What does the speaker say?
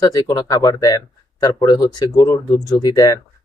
যে কোনো খাবার দেন, তারপরে হচ্ছে গরুর দুধ যদি দেন।